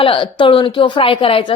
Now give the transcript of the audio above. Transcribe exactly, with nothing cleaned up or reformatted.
तळून किंवा फ्राय करायचं.